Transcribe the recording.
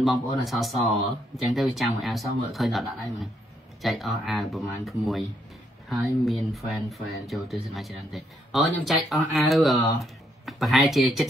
បងប្អូនអសសអញ្ចឹងទៅវាចាំមួយអាវសមើលឃើញដល់ដាក់ដៃមើលចែកអស់អាវប្រហែលក្មួយហើយមាន fan ចូលទស្សនាច្រើនទេអូខ្ញុំចែកអស់អាវប្រហែលជាជិត។